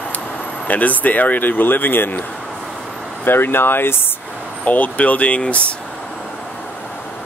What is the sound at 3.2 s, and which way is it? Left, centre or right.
Speech, left.